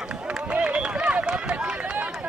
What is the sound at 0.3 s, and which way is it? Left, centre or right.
Run, right.